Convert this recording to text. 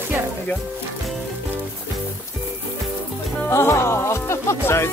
Yeah. There you go. Oh. So.